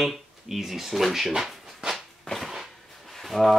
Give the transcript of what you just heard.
Easy solution.